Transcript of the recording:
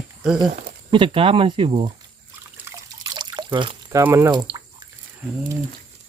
เออ มีแต่กามันสิบ่ นะกามันเน่า อืม